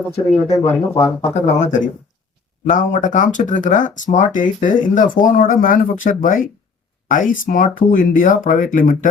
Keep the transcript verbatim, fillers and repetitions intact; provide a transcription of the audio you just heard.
நீங்கள் டைம் பாருங்க, ப- பக்கத்தில் வாங்க தெரியும். நான் உங்கள்கிட்ட காமிச்சிட்டு இருக்கிறேன் ஸ்மார்ட் எயிட்டு. இந்த ஃபோனோட manufacture by I Smart Two India Private Limited.